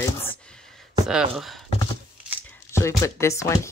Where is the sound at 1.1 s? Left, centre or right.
Centre.